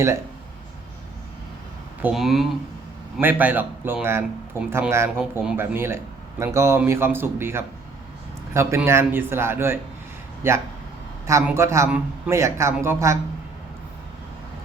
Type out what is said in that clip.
แหละ ผม ไม่ไปหรอกโรงงาน ผมทำงานของผมแบบนี้แหละ มันก็มีความสุขดีครับ เราเป็นงานอิสระด้วย อยาก ทำก็ทำ ไม่อยากทำก็พัก